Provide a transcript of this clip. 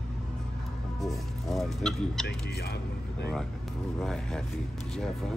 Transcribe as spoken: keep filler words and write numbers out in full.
Four. All right, thank you. Thank you. Y'all have a wonderful day. All right. All right, Happy. Did you have fun?